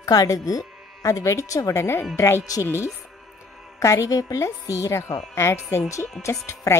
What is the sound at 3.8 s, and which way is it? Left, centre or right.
Speech, left.